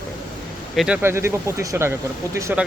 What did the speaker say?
এটার প্রাইসে দিব 2500 টাকা করে, 2500 টাকা।